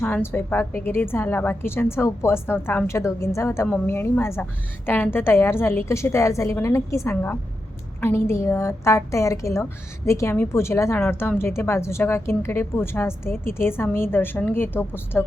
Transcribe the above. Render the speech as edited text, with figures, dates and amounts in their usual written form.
छान स्वयंपाक वगैरे झाला. बाकीच्यांचा उपवास नव्हता, आमच्या दोघींचा होता, मम्मी आणि माझा. त्यानंतर तयार झाली. कशी तयार झाली मला नक्की सांगा. आणि ताट तयार केलं, जे की आम्ही पूजेला जाणार होतो. आमच्या इथे बाजूच्या काकींकडे पूजा असते, तिथेच आम्ही दर्शन घेतो, पुस्तक.